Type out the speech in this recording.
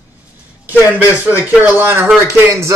Canvas for the Carolina Hurricanes.